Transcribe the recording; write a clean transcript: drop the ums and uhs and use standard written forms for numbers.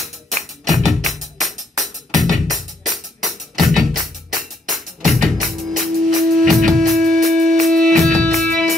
(no speech)